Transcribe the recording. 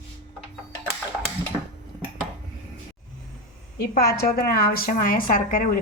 ഈ പാച്ചോറിന് ആവശ്യമായ ശർക്കര.